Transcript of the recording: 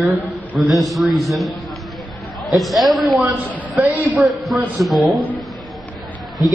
For this reason. It's everyone's favorite principal. He